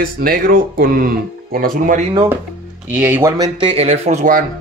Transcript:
Es negro con azul marino. Y igualmente el Air Force One.